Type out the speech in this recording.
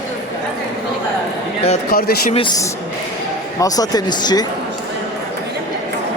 Evet, kardeşimiz masa tenisçi.